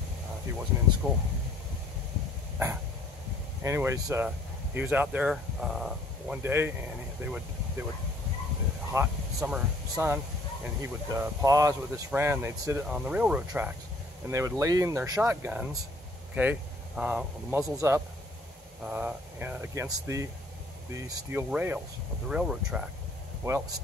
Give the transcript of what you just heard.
if he wasn't in school. Anyways, he was out there one day, and they would hot summer sun, and he would pause with his friend. They'd sit on the railroad tracks, and they would lay in their shotguns, okay, the muzzles up against the steel rails of the railroad track. Well,